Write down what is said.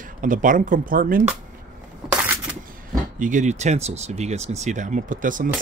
On the bottom compartment, you get utensils, if you guys can see that. I'm gonna put this on the